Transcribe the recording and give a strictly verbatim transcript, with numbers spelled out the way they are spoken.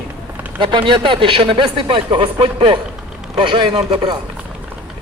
Напам'ятати, що Небесний Батько, Господь Бог, бажає нам добра.